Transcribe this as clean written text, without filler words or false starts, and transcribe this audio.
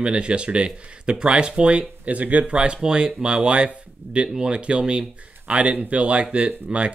Minutes yesterday. The price point is a good price point. My wife didn't want to kill me. I didn't feel like that my